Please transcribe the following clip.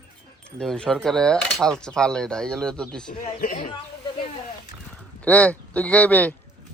দেখুন সরকারে ফালছে ফালে এটা, এগুলো তো দিছে। রে তুই কি খাইবে?